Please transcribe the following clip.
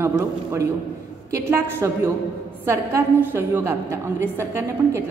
નબળો પડ્યો. કેટલાક સભ્યો સરકારને સહયોગ આપતા, અંગ્રેજ સરકારને પણ કેટલાક.